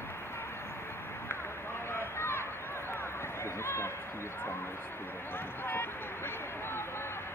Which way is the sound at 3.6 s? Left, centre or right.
Left.